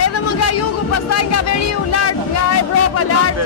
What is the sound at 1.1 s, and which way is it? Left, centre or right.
Speech, left.